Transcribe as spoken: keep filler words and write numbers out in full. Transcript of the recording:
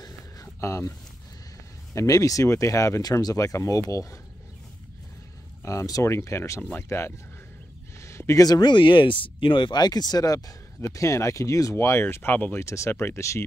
Um, and maybe see what they have in terms of like a mobile, um, sorting pen or something like that. Because it really is, you know, if I could set up the pen, I could use wires probably to separate the sheep.